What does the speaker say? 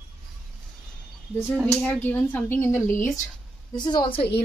This is, we have given something in the lace. This is also A.